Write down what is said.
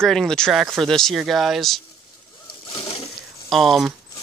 Upgrading the track for this year, guys.